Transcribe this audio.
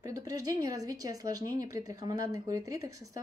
Предупреждение развития осложнений при трихомонадных уретритах